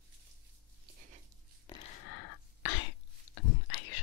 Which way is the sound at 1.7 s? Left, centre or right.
Left.